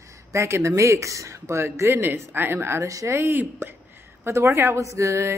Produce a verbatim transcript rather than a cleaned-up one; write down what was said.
Back in the mix, but goodness, I am out of shape. But the workout was good.